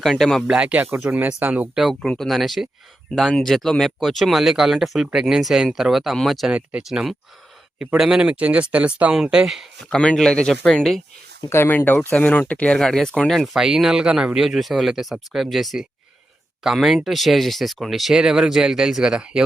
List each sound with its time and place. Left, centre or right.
0.0 s speech: centre
0.4 s speech: centre
2.0 s speech: centre
9.1 s speech: centre
9.9 s speech: centre
11.4 s speech: left; by 12.8 s centre
12.8 s speech: centre
14.3 s speech: centre